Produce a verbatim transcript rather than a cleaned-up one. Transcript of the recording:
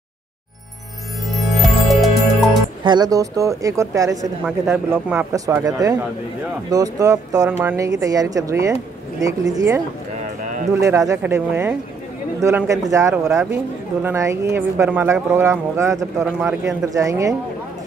Hello दोस्तों, एक और प्यारे से धमाकेदार ब्लॉग में आपका स्वागत है। दोस्तों अब तोरण मारने की तैयारी चल रही है, देख लीजिए दूल्हे राजा खड़े हुए हैं, दुल्हन का इंतज़ार हो रहा है। अभी दुल्हन आएगी, अभी वरमाला का प्रोग्राम होगा जब तोरण मार के अंदर जाएंगे।